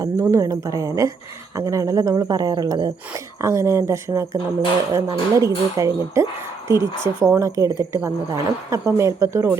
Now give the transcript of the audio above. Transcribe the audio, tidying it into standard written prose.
വന്നു എന്ന് വേണം പറയാൻ. അങ്ങനെയാണല്ലോ നമ്മൾ പറയാറുള്ളത്. അങ്ങനെ ദർശനമൊക്കെ നമ്മൾ നല്ല രീതിയിൽ കഴിഞ്ഞിട്ട് തിരിച്ച് ഫോണൊക്കെ എടുത്തിട്ട് വന്നതാണ്. അപ്പോൾ മേൽപ്പത്തൂർ.